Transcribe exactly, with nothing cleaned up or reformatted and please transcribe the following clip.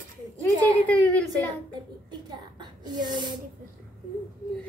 Wait, dito we will vlog. Let me eat that. You're ready.